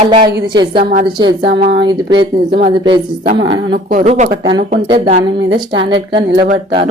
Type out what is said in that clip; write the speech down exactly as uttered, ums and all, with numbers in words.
అలా ఇది చేద్దామా, అది చేద్దామా, ఇది ప్రయత్నిద్దామా, అది ప్రయత్నిద్దామా అని అనుకోరు. ఒకటి అనుకుంటే దాని మీద స్టాండర్డ్ గా నిలబడతారు.